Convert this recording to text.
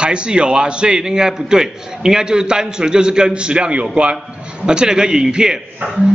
还是有啊，所以应该不对，应该就是单纯就是跟质量有关。那这两个影片。